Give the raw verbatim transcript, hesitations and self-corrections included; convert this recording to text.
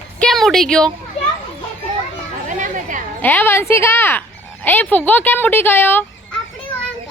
કેમ ઉડી ગયો? હે વંશિકા, એ ફુગ્ગો કેમ ઉડી ગયો?